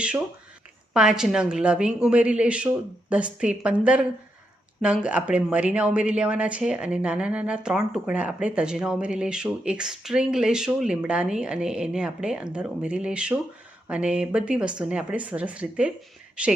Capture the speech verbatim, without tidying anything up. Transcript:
લઈશું. પાંચ નંગ લવિંગ ઉમેરી લઈશું. દસથી પંદર નંગ આપણે મરીના ઉમેરી લેવાના છે અને નાના નાના ત્રણ ટુકડા આપણે તજના ઉમેરી લઈશું. એક સ્ટ્રિંગ લઈશું લીમડાની અને એને આપણે અંદર ઉમેરી લઈશું અને બધી વસ્તુને આપણે સરસ રીતે શેક.